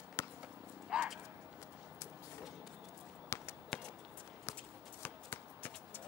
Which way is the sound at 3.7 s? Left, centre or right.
Centre.